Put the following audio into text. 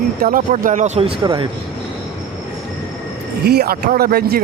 त्याला पण जायला सोयीस्कर आहे. ही 18 डब्यांची.